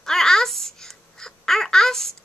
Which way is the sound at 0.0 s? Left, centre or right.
Centre.